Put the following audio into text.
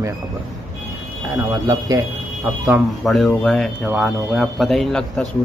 खबर है ना। मतलब कि अब तो हम बड़े हो गए, जवान हो गए, अब पता ही नहीं लगता।